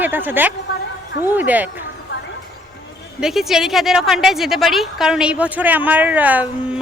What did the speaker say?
ক্ষেত আছে দেখ, দেখ, দেখি চেরি ক্ষেতের ওখানটায় যেতে পারি, কারণ এই বছরে আমার।